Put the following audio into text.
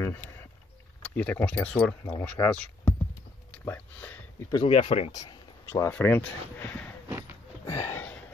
E até com extensor, em alguns casos. Bem, e depois ali à frente, vamos lá à frente.